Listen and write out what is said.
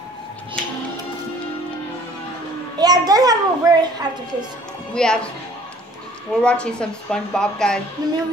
Yeah, it does have a weird aftertaste. We're watching some SpongeBob, guys.